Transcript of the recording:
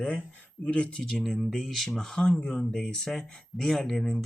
Üreticinin değişimi hangi yönde ise diğerlerinin